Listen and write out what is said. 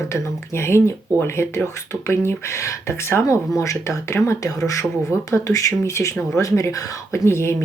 Орденом княгині Ольги трьох ступенів. Так само ви можете отримати грошову виплату щомісячно у розмірі 1